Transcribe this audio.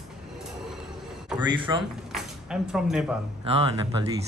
Where are you from? I'm from Nepal. Ah, Nepalese.